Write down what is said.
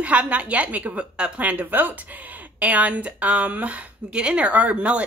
Have not yet, make a plan to vote and get in there, or mail it.